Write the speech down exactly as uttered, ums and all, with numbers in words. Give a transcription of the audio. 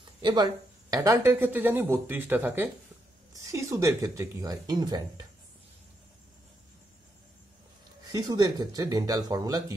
এবার অ্যাডাল্টের ক্ষেত্রে জানি বত্রিশটা থাকে, শিশুদের ক্ষেত্রে কি হয়? ইনফ্যান্ট, শিশুদের ক্ষেত্রে ডেন্টাল ফর্মুলা কি?